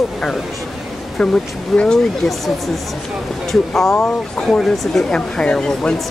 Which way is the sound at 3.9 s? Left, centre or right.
Centre.